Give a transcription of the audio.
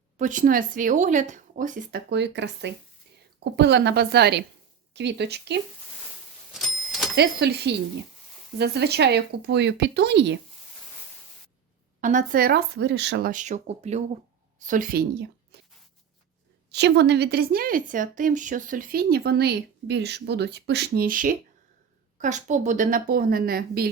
Почну я свій огляд ось із такої краси. Купила на базарі квіточки. Це сульфінні. Зазвичай я купую пітуньї, а на цей раз вирішила, що куплю сульфіньї. Чим вони відрізняються? Тим, що сульфінні вони більш будуть пишніші, кашпо буде наповнене більш.